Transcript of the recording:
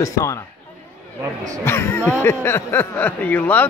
The sauna. Love the sauna. You love